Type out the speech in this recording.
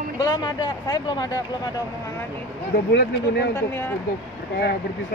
Belum ada, saya belum ada omongan lagi. Udah bulat nih Bun ya untuk berpisah.